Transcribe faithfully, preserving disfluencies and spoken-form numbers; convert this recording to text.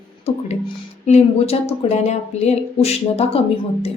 तुकडे. लिंबूच्या तुकड्याने आपली उष्णता कमी होते.